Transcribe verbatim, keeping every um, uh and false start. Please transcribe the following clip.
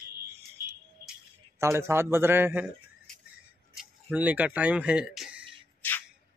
साढ़े सात बज रहे हैं, खुलने का टाइम है।